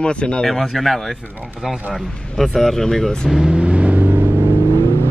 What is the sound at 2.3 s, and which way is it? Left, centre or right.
Speech, centre.